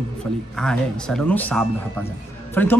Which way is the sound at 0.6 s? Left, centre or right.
Centre.